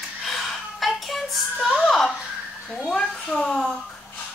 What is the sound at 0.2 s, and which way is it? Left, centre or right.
Child singing, centre.